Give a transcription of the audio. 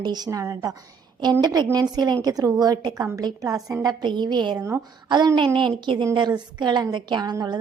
കണ്ടീഷനാണ് കേട്ടോ. എൻ്റെ പ്രഗ്നൻസിയിൽ എനിക്ക് through out complete placenta previa ആയിരുന്നു. അതുകൊണ്ട് തന്നെ എനിക്കിതിൻ്റെ റിസ്കുകൾ എന്തൊക്കെയാണെന്നുള്ളത്.